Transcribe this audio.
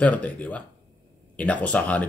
Di ba? Inakusahan ni